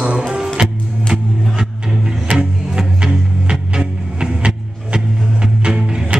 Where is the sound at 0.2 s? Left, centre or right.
Centre.